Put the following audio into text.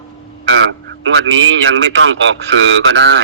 เออ งวดนี้ยังไม่ต้องออกสื่อก็ได้